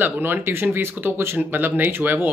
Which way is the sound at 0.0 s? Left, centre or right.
Right.